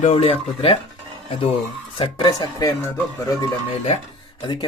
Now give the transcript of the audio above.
ಹುಳಿ ಹಾಕಿದ್ರೆ ಅದು ಸಕ್ಕರೆ ಸಕ್ಕರೆ ಅನ್ನೋದು ಬರೋದಿಲ್ಲ ಮೇಲೆ. ಅದಕ್ಕೆ.